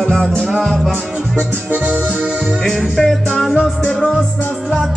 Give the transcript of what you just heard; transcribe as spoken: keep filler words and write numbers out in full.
La adoraba. En pétalos de rosas la